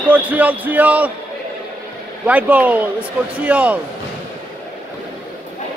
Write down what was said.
Score 3-all, 3-all. White ball, score 3-all.